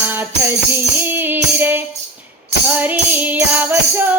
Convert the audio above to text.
નાથજી રે, હરી આવજો.